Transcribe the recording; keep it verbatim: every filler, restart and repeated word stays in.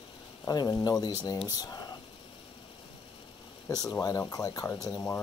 I don't even know these names. This is why I don't collect cards anymore.